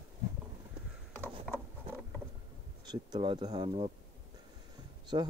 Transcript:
Sitten laitetaan nuo.